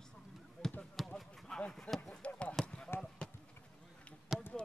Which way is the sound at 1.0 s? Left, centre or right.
Centre.